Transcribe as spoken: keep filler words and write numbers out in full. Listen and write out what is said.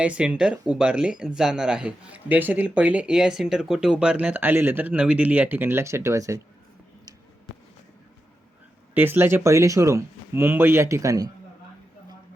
I centre उभारले जाणार आहे. देशातील पहिले ए I centre कुठे उभारण्यात आलेले? तर नवी दिल्ली या ठिकाणी, लक्षात ठेवायचं आहे. टेस्लाचे पहिले शोरूम मुंबई या ठिकाणी.